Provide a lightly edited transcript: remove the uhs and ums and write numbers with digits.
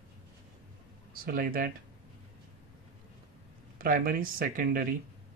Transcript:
So like that, primary, secondary.